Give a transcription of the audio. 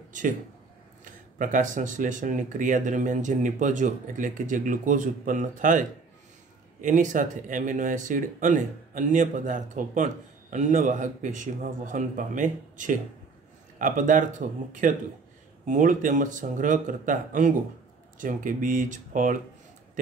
છે. પ્રકાશ સંશ્લેષણની ક્રિયા દરમિયાન જે નિપજો એટલે કે જે ગ્લુકોઝ ઉત્પન્ન થાય એની સાથે એમિનો એસિડ અને અન્ય પદાર્થો પણ અન્નવાહક પેશીમાં વહન પામે છે. આ પદાર્થો મુખ્યત્વે મૂળ તેમજ સંગ્રહ કરતા અંગો જેમ કે બીજ, ફળ.